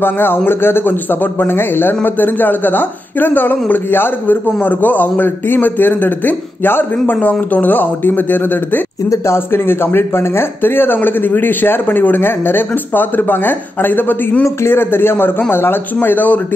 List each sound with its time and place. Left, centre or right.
0.0 s a man's voice: left
7.2 s a man's voice: left
9.1 s speech: left